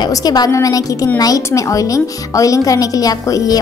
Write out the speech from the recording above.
उसके बाद में मैंने की थी नाइट में ऑयलिंग। ऑयलिंग करने के लिए आपको ये